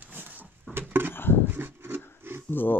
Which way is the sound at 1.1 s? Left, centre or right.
Left.